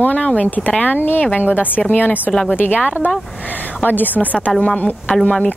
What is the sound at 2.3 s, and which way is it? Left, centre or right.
Speech, left.